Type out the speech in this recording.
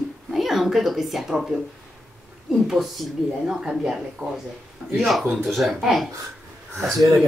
Ma io non credo che sia proprio impossibile, no, cambiare le cose. Io ci conto sempre. Ma si vede che